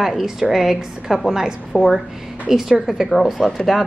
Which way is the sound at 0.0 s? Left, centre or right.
Centre.